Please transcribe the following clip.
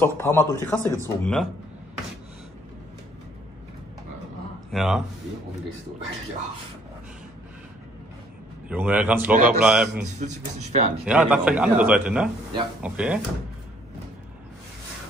Doch ein paar Mal durch die Kasse gezogen, ne? Ja. Wie rum gehst du eigentlich auf? Junge, ganz locker bleiben. Das fühlt sich ein bisschen schwer an. Ja, dann vielleicht andere Seite, ne? Ja. Okay.